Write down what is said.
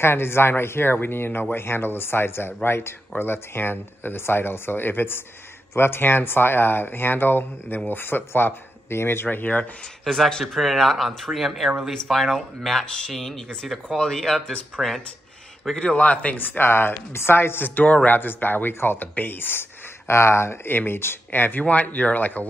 Kind of design right here, we need to know what handle the side's at, right or left hand of the sidle. So if it's left hand side handle, then we'll flip-flop the image right here. This is actually printed out on 3M air release vinyl matte sheen. You can see the quality of this print. We could do a lot of things besides this door wrap. This we call it the base image. And if you want your like a